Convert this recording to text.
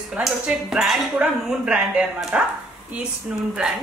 ఇది వచ్చే బ్రాండ్ కూడా నూన్ బ్రాండే అనమాట, east noon brand.